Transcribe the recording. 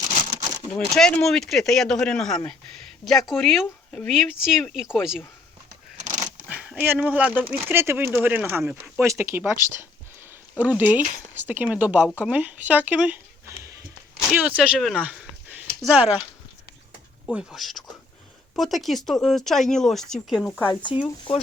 Думаю, що я не можу відкрити, я догори ногами. Для курів, вівців і козів. А я не могла відкрити, бо він догори ногами був. Ось такий, бачите? Рудий, з такими добавками всякими. І оце живина. Зараз, ой, божечку, по такій чайній ложці вкину кальцію.